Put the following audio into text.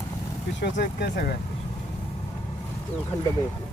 पिशव्याचं आहेत काय सगळ्या? खंड.